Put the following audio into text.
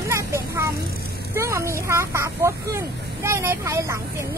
และเป๋นธรรม จึงบ่มีทางปรากฏขึ้นได้ในภายหลังเจ้นน